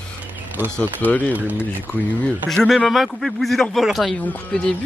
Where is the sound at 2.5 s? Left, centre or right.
Centre.